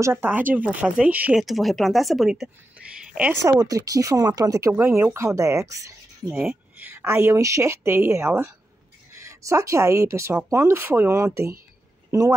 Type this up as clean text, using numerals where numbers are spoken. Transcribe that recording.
Hoje à tarde eu vou fazer enxerto, vou replantar essa bonita. Essa outra aqui foi uma planta que eu ganhei, o Caudex, né? Aí eu enxertei ela. Só que aí, pessoal, quando foi ontem, no